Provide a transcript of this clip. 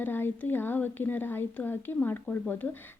ಆಯಿತು, ಯಾವ ಅಕ್ಕಿನಾರ ಆಯಿತು ಹಾಕಿ ಮಾಡ್ಕೊಳ್ಬೋದು.